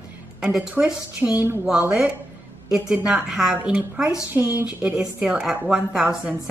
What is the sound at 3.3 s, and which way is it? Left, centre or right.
A woman's voice, centre.